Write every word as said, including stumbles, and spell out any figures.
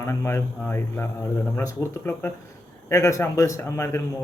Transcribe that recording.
പാണന്മാരും ആയിട്ടുള്ള ആളുകൾ, നമ്മുടെ സുഹൃത്തുക്കളൊക്കെ ഏകദേശം അമ്പത് ശതമാനത്തിന്.